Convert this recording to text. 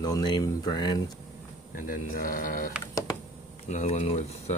No name brand, and then another one with